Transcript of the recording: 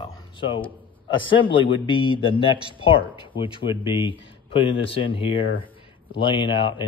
So assembly would be the next part, which would be putting this in here, laying out.